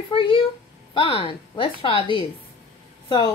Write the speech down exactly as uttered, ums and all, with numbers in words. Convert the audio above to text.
For you? Fine. Let's try this. So.